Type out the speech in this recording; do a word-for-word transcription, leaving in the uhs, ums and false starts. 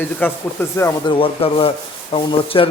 এই যে কাজ করতেছে আমাদের ওয়ার্কাররা, ওনারা চেয়ার।